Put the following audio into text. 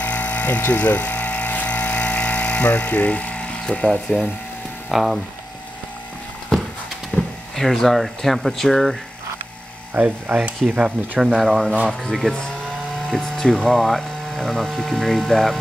Inches of mercury, that's what that's in. Here's our temperature. I keep having to turn that on and off because it gets too hot. I don't know if you can read that.